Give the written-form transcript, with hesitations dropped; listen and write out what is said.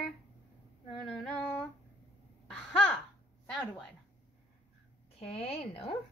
No, no, no. Aha! Found one. Okay, no.